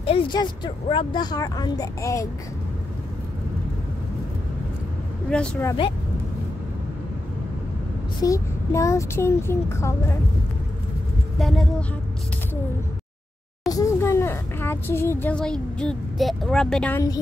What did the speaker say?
Is just rub the heart on the egg. Just rub it. See, now it's changing color. Then it'll hatch soon. This is gonna hatch if you just like rub it on.